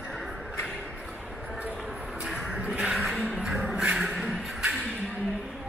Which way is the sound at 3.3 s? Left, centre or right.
Centre.